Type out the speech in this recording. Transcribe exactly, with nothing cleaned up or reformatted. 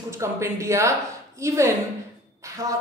कुछ compendia even.